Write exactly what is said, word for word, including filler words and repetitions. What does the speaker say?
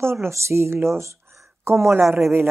Los siglos como la revelación.